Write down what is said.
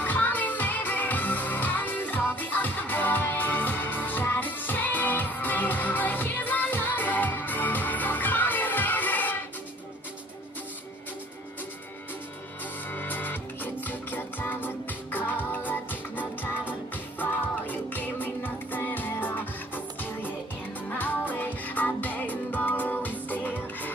Call me maybe. And all the other boys try to chase me, but here's my number, so call me maybe. You took your time with the call, I took no time with the fall. You gave me nothing at all, but still you're in my way. I beg and borrow and steal.